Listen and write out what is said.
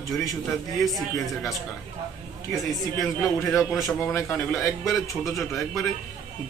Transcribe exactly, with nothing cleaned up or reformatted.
জরি সুতা দিয়ে সিকোয়েন্সের কাজ করা, ঠিক আছে। এই সিকোয়েন্সগুলো উঠে যাওয়ার কোনো সম্ভাবনা নেই, কারণ এগুলো একবারে ছোট ছোট, একবারে।